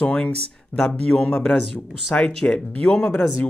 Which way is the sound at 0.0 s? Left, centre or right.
Left.